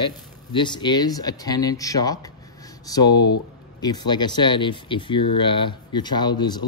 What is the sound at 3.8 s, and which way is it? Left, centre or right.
Speech, centre.